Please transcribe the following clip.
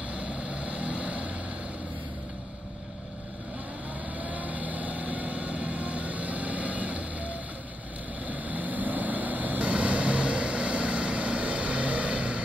(no speech)